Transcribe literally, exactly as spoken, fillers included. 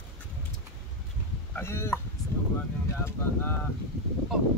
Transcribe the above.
Aye, sema hapa. Ah. Oh.